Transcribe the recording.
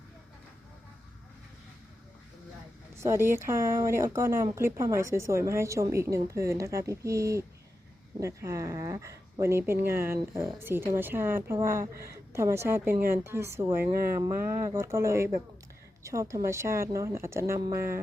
สวัสดีค่ะ วันนี้ออก็นำคลิปผ้าไหมสวยๆมาให้ชมอีกหนึ่งผืนนะคะพี่ๆนะคะ วันนี้เป็นงานสีธรรมชาติ เพราะว่าธรรมชาติเป็นงานที่สวยงามมากออก็เลยแบบ ชอบธรรมชาติเนาะอาจจะนำมา